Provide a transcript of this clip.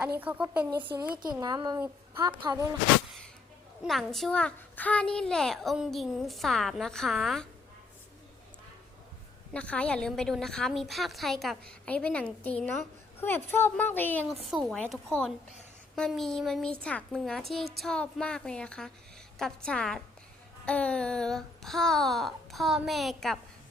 อันนี้เขาก็เป็นในซีรีส์จีนนะมันมีภาคไทยด้วยนะคะ หนังชื่อว่าข้านี่แหละองค์หญิงสามนะคะ นะคะ อย่าลืมไปดูนะคะ มีภาคไทยกับ อันนี้เป็นหนังจีนเนาะคือแบบชอบมากเลยยังสวยอะทุกคน มันมีฉากหนึ่งนะที่ชอบมากเลยนะคะ กับฉาก พ่อแม่กับ